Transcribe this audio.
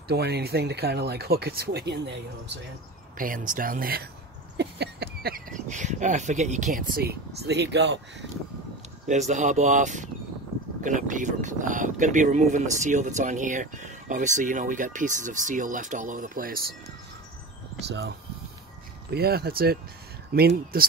Don't want anything to kind of like hook its way in there, you know what I'm saying? Pans down there. I forget you can't see. So there you go. There's the hub off. Gonna be removing the seal that's on here. Obviously, you know, we got pieces of seal left all over the place. So, but yeah, that's it. I mean, the